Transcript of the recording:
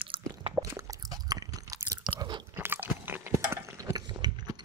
(no speech)